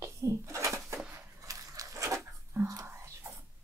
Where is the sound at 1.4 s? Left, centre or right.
Right.